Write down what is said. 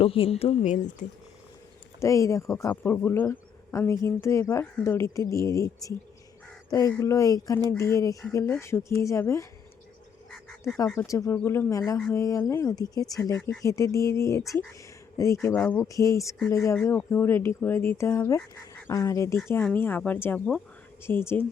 কিন্তু মেলতে। তো এই দেখো কাপড়গুলো আমি কিন্তু এবার দড়িতে দিয়ে দিচ্ছি। তো এগুলো এখানে দিয়ে রেখে গেলে শুকিয়ে যাবে। তো কাপড় চোপড়গুলো মেলা হয়ে গেলে ওদিকে ছেলেকে খেতে দিয়ে দিয়েছি, এদিকে বাবু খেয়ে স্কুলে যাবে, ওকেও রেডি করে দিতে হবে। আর এদিকে আমি আবার যাব সেই যে।